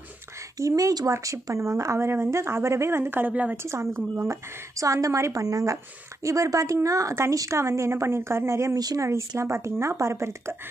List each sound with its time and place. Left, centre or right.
0.7 s speech: right
3.3 s a woman's voice: right
3.5 s speech: right
4.3 s speech: right